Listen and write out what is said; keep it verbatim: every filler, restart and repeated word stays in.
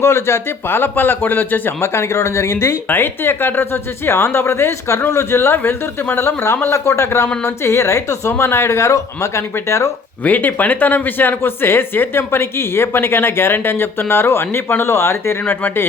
ఒంగోలు జాతి పాలపల్ల కోడలు వచ్చేసి అమ్మకానికి రావడం జరిగింది. రైతు యొక్క అడ్రస్ వచ్చేసి ఆంధ్రప్రదేశ్, కర్నూలు జిల్లా, వెల్దుర్తి మండలం, రామల్లకోట గ్రామం నుంచి రైతు సోమానాయుడు గారు అమ్మకానికి పెట్టారు. వీటి పనితనం విషయానికి వస్తే సేద్యం పనికి ఏ పనికైనా గ్యారంటీ అని చెప్తున్నారు. అన్ని పనులు ఆరితేరినటువంటి.